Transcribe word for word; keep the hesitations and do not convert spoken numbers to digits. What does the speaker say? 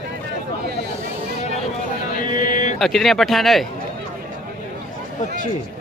कितने पट्ठा ने? पच्चीस।